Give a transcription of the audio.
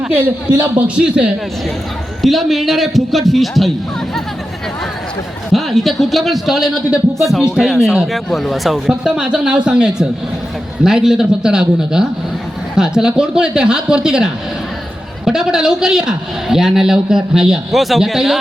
जिंकेल तिला बक्षीस आहे, तिला मिळणार आहे फुकट फिश थाळी. हा, इथे कुठला पण स्टॉल आहे ना, तिथे फुकट फिश थाळी मिळणार. सौग्याक बोलवा सौग्या. फक्त माझं नाव सांगायचं, नाही दिलं तर फक्त रागू नका. हा, चला, कोण कोण येते? हात वरती करा पटापटा, लवकर या, या ना लवकर. हा, या. गो सौग्या. या ताई.